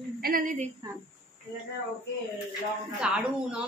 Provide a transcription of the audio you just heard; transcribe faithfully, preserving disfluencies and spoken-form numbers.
না দিদি। হ্যাঁ, দারুণ।